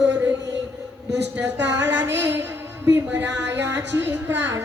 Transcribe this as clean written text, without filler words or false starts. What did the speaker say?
चोरली. दुष्ट काळाने भीमरायाची प्राण.